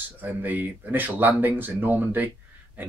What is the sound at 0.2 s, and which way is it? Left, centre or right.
Speech, right.